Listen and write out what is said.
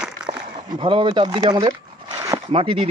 ভালোভাবে চারদিকে আমাদের মাটি দিয়ে।